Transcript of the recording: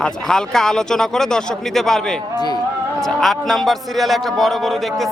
আচ্ছা, হালকা আলোচনা করে দর্শক নিতে পারবে। জি। আচ্ছা, 8 নাম্বার সিরিয়ালে একটা বড় গরু দেখতেছি।